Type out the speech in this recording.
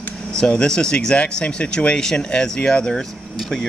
So this is the exact same situation as the others. You put your